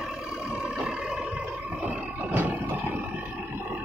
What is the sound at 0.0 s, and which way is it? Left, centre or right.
Vehicle, centre.